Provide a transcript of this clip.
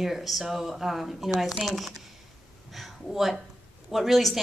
Year. So, I think what really stands